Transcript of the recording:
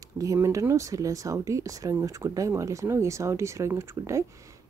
ይህ ምንድን ነው? ስለ ሳውዲ እስረኞች ጉዳይ ማለት ነው። የሳውዲ እስረኞች ጉዳይ።